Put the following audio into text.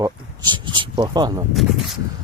чи погано.